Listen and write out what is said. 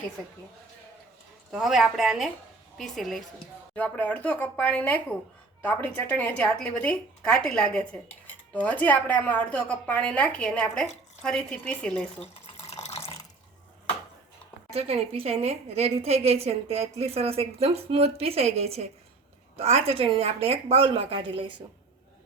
શકીએ. તો હવે આપણે આને પીસી લઈશું. જો આપણે અડધો કપ પાણી નાખ્યું તો આપણી ચટણી હજી આટલી બધી ઘાટી લાગે છે. તો હજી આપણે આમાં અડધો કપ પાણી નાખી અને આપણે ફરીથી પીસી લઈશું. ચટણી પીસાઈને રેડી થઈ ગઈ છે અને તે એટલી સરસ એકદમ સ્મૂથ પીસાઈ ગઈ છે. તો આ ચટણીને આપણે એક બાઉલમાં કાઢી લઈશું.